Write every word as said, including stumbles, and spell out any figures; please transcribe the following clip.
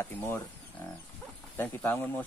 Timur. Nah, dan dibangun.